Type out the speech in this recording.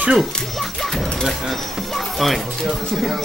Phew. Fine.